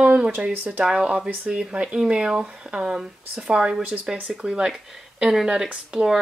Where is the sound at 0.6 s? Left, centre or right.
Right.